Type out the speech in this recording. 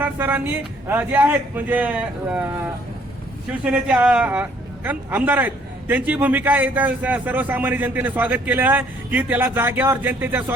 सरांनी जे आहेत म्हणजे शिवसेनेचे आमदार आहेत, त्यांची भूमिका एकदा सर्वसामान्य जनतेने स्वागत केलं आहे की त्याला जाग्यावर जनतेच्या.